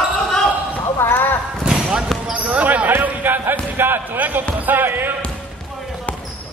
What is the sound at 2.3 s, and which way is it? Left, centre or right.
Basketball bounce, right.